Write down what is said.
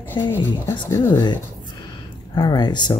Hey, that's good. All right, so